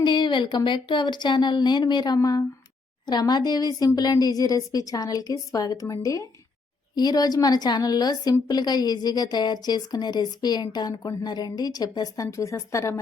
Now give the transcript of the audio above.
అండి, welcome back to our channel. నేను మీ Ramadevi simple and easy recipe ఛానల్కి స్వాగతం అండి. ఈరోజు మన ఛానల్లో సింపుల్గా ఈజీగా తయారు చేసుకునే రెసిపీ ఏంటో అనుకుంటున్నారండి, చెప్పేస్తాను, చూసేస్తారా?